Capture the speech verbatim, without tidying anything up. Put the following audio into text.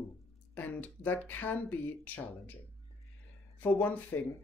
And that can be challenging. For one thing,